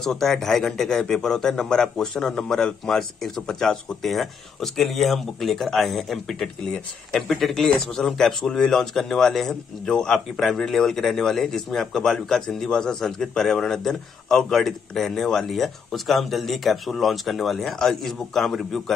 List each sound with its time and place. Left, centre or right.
0.0 s speech: centre